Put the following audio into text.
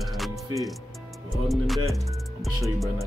How you feel. But other than that, I'm gonna show you right now.